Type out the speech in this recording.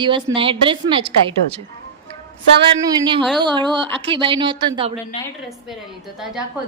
દિવસ નાઇટ ડ્રેસમાં જ કાઢ્યો છે. સવારનું એને હળવો હળવો આખી બાઈનો હતો ને, તો આપણે નાઇટ ડ્રેસ પહેરી લીધો, તો આજે આખો.